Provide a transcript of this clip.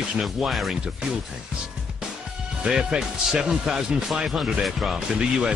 Of wiring to fuel tanks. They affect 7,500 aircraft in the US.